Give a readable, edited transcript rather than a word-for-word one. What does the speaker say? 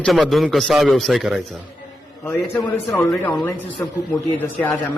च्या माध्यमातून कसा व्यवसाय करायचा? याच्यामध्ये sir, already online system खूप मोठी आहे. जसे आज.